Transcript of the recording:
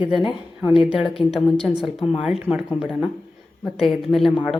ಇದ್ದಾನೆ. ಅವನು ಎದ್ದೇಳೋಕ್ಕಿಂತ ಮುಂಚೆ ಒಂದು ಸ್ವಲ್ಪ ಮಾಲ್ಟ್ ಮಾಡ್ಕೊಂಬಿಡೋಣ, ಮತ್ತು ಎದ್ಮೇಲೆ ಮಾಡೋ.